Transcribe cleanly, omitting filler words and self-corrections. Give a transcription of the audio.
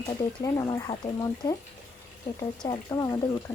দেখলেন আমার হাতের মধ্যে, এটা হচ্ছে একদম আমাদের উঠোন।